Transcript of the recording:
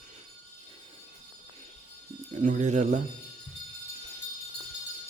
ನೋಡಿರಲ್ಲ.